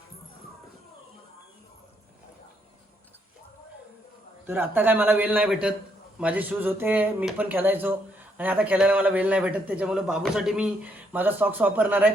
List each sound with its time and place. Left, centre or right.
4.4 s a man's voice: centre